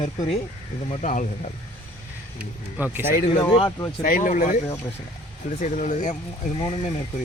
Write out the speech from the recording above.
Mercury, இது மட்டும் alcohol. Okay. Side water வச்சு சைடில் உள்ளது. ஆப்ரேஷன். இந்த சைடில் உள்ளது. இது மூணுமே மெர்க்குரி.